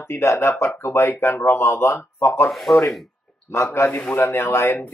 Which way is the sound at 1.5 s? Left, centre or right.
Left.